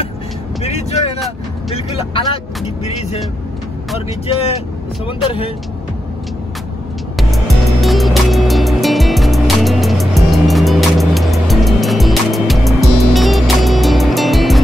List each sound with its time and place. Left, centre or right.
0.7 s speech: centre
5.0 s speech: centre
7.2 s music: centre